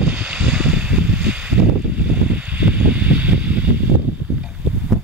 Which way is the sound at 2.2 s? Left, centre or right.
Right.